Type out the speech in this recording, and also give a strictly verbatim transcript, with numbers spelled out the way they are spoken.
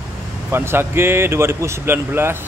Avanza G dua ribu sembilan belas.